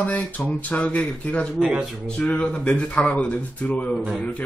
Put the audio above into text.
정착액 이렇게 해가지고 쭉 냄새 다 나고 냄새 더러워요. 네. 이렇게.